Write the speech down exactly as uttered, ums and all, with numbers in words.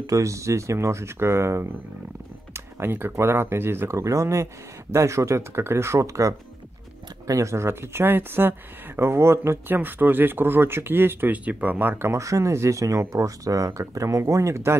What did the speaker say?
То есть здесь немножечко они как квадратные, здесь закругленные. Дальше вот это как решетка, конечно же, отличается. Вот, но тем, что здесь кружочек есть, то есть типа марка машины, здесь у него просто как прямоугольник. Далее.